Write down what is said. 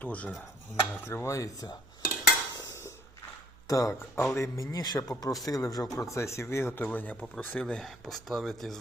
Теж вони накриваються. Так, але мені ще попросили вже в процесі виготовлення, попросили поставити.